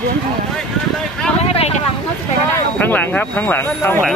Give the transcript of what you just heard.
ข้างหลังครับข้างหลังข้างหลัง.